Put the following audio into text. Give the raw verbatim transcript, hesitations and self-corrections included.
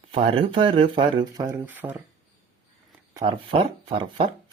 Fur fur fur fur fur fur fur fur fur.